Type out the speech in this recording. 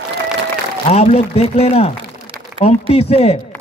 आप लोग देख लेना, ओम्पी से।